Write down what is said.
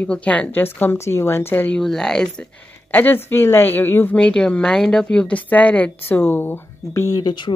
People can't just come to you and tell you lies. I just feel like you've made your mind up. You've decided to be the true.